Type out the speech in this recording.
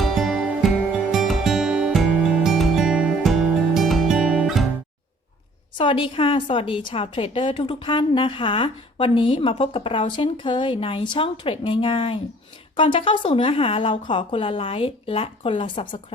สวัสดีค่ะ สวัสดีชาวเทรดเดอร์ทุกๆท่านนะคะ วันนี้มาพบกับเราเช่นเคยในช่องเทรดง่ายๆ ก่อนจะเข้าสู่เนื้อหาเราขอคนละไลค์และคนละ Subscribe.